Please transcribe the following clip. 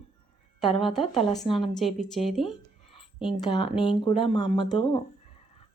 తర్వాత తలస్నానం చేపించేది. ఇంకా నేను కూడా మా అమ్మతో.